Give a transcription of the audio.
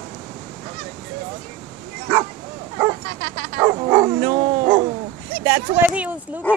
Oh no. That's what he was looking.